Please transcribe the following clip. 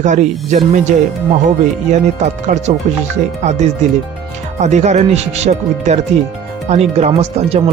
अधिकारी जन्मेजय महोबे यांनी तात्काळ चौकशीचे आदेश दिले. अधिकाऱ्यांनी शिक्षक, विद्यार्थी आणि ग्रामस्थांच्या.